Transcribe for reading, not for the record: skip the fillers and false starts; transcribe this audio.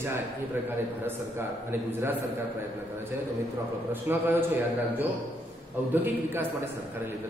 એ પ્રકારે ભારત સરકાર અને ગુજરાત સરકાર પ્રયત્ન કરે છે. તો મિત્રો, આપણો પ્રશ્ન કયો છે યાદ રાખજો, ઔદ્યોગિક વિકાસ માટે સરકારે લીધેલા.